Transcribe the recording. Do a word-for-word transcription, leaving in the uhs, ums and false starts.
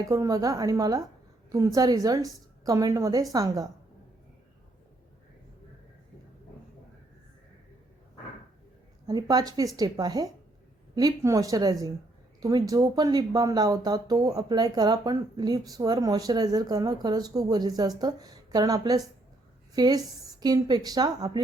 करून बघा आणि मला तुमचा रिझल्ट कमेंटमध्ये सांगा. आणि पाचवी स्टेप आहे लिप मॉइश्चरायझिंग. तुम्ही जो पण लिप बाम लावता तो अप्लाय करा, पण लिप्सवर मॉइश्चरायझर करणं खरंच खूप गरजेचं असतं, कारण आपल्या फेस स्किनपेक्षा आपली.